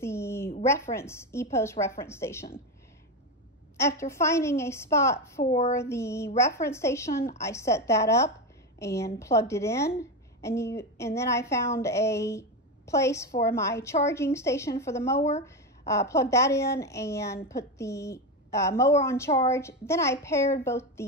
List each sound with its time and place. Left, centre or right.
0.0 s a sound: centre
0.7 s a woman's voice: centre
3.7 s a woman's voice: centre
5.4 s speech: left
5.7 s a woman's voice: centre